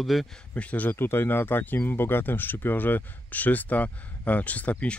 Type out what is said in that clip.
Myślę, że tutaj na takim bogatym szczypiorze 300, 350